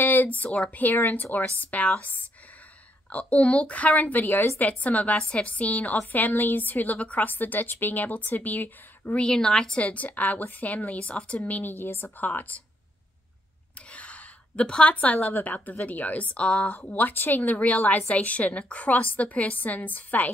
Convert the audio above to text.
Kids or a parent or a spouse, or more current videos that some of us have seen of families who live across the ditch being able to be reunited with families after many years apart. The parts I love about the videos are watching the realization cross the person's face.